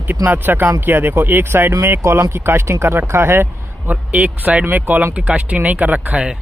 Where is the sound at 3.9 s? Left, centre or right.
Right.